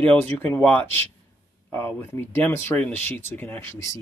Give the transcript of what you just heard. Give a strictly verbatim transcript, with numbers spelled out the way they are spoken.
Videos you can watch uh, with me demonstrating the sheet so you can actually see.